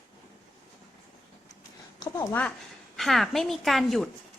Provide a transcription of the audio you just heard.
เขาบอกว่าหากไม่มีการหยุด